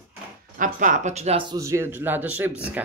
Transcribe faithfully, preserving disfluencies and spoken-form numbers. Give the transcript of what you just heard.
A pá, pra tirar a sujeira de lá, deixa eu ir buscar.